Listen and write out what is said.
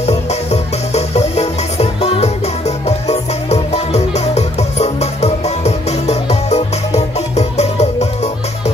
Goyang nasi Padang pakai sambal randang, semua orang Minang yang ikut bergoyang.